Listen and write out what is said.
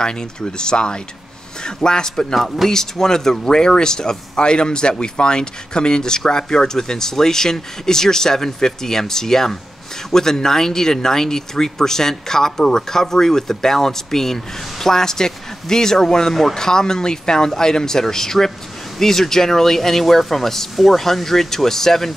Shining through the side. Last but not least, one of the rarest of items that we find coming into scrapyards with insulation is your 750 MCM. With a 90 to 93% copper recovery, with the balance being plastic, these are one of the more commonly found items that are stripped. These are generally anywhere from a 400 to a 7.